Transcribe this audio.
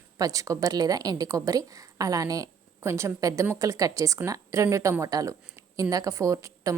పచ్చి కొబ్బరి లేదా ఎండి కొబ్బరి, అలానే కొంచెం పెద్ద ముక్కలు కట్ చేసుకున్న 2 టమోటాలు. ఇందాక 4.